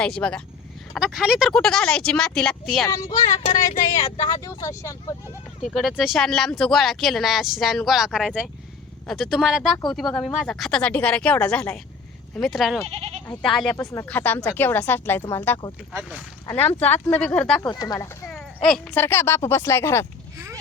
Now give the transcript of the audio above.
बघा. आता खाली तर कुठं घालायची, माती लागती या. शान गोळा करायचा या 10 दिवसात शान पडले. तिकडच शान लांबचं गोळा केलं नाही, आज शान गोळा करायचा आहे. तर तुम्हाला दाखवते बघा मी माझा खताचा ढिगारा केवढा झालाय. मित्रांनो, इथं आल्यापासून खत आमचा केवढा साठलाय तुम्हाला दाखवते. आणि आमचं आतनं बी घर दाखवते तुम्हाला. ए सरका, बापू बसलाय घरात.